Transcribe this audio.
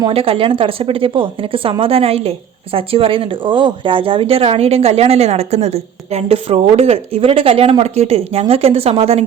മോന്റെ കല്യാണം തടസ്സപ്പെടുത്തിയപ്പോൾ നിനക്ക് സമാധാനമായില്ലേ? സച്ചി പറയുന്നുണ്ട്, ഓ രാജാവിന്റെ റാണിയുടെയും കല്യാണമല്ലേ നടക്കുന്നത്, രണ്ട് ഫ്രോഡുകൾ, ഇവരുടെ കല്യാണം മുടക്കിയിട്ട് ഞങ്ങൾക്ക് എന്ത് സമാധാനം?